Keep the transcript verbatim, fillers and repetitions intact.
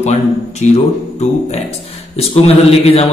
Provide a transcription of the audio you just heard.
Point zero two x. इसको मैं इधर लेके जाऊंगा।